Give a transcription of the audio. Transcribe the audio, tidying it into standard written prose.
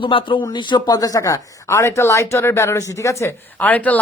শুধুমাত্র 1950 টাকা। আর একটা লাইট টনের বেনারসি, ঠিক আছে? আর একটা।